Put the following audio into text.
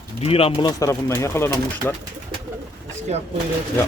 Diğer ambulans tarafından yakalanan kuşlar. Eski akkuyruk. Ya.